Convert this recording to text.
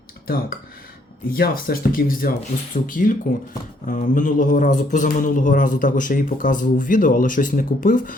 Так, я все ж таки взяв ось цю кільку. Минулого разу, позаминулого разу також я її показував у відео, але щось не купив.